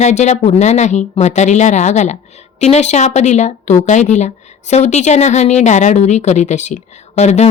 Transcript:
राज्याला पुरणार नाही. म्हातारीला राग आला. तिनं शाप दिला तो काय दिला, सवतीच्या नाहाने डाराडुरी करीत असेल. अर्ध.